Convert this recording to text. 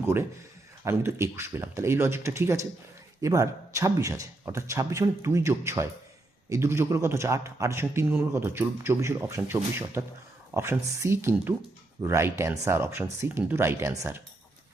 করে আমি কিন্তু 21 পেলাম। তাহলে এই লজিকটা ঠিক আছে। এবার 26 আছে, অর্থাৎ 26 মানে 2 যোগ 6, এই দুটো যোগ করে কত হচ্ছে? 8। 8-এর সঙ্গে 3 গুণ করে কত হচ্ছে? 24-এর অপশান 24, অর্থাৎ অপশান সি কিন্তু right answer, option C কিন্তু রাইট অ্যান্সার।